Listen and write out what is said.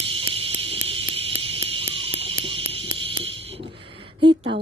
เฮ้ยเต่า